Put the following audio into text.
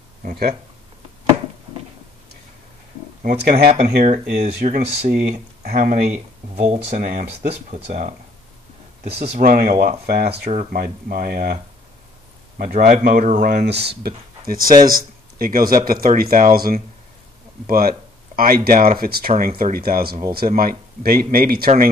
Okay. And what's going to happen here is you're going to see how many volts and amps this puts out. This is running a lot faster. My drive motor runs, but it says it goes up to 30,000, but I doubt if it's turning 30,000 volts. It might be maybe turning.